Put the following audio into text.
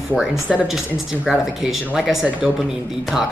For instead of just instant gratification. Like I said, dopamine detox.